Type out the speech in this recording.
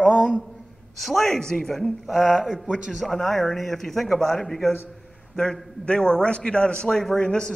Own slaves even, which is an irony if you think about it, because they were rescued out of slavery, and this